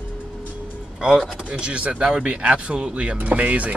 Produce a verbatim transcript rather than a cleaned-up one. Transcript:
All, and she just said that would be absolutely amazing.